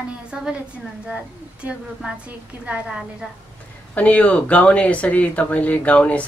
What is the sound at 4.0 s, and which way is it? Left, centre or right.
Speech, centre.